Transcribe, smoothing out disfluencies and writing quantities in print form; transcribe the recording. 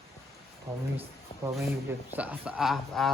พอไม่มีสะอาดสะอาดสะอาด